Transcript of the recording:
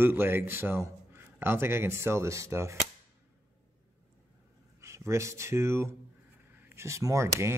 Bootleg, so I don't think I can sell this stuff. Risk 2, just more games.